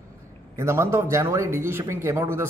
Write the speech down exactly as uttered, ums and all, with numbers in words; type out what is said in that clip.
In the month of January, D G Shipping came out with a